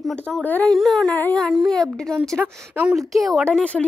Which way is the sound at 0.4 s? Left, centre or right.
Left.